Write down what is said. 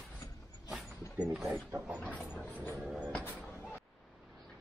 行ってみたいと思います。